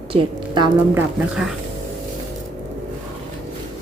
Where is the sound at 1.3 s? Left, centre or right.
Centre.